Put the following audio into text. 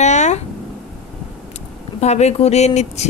ভাবে ঘুরিয়ে নিচ্ছি।